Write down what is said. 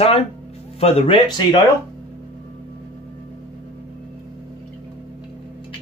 Time for the rapeseed oil.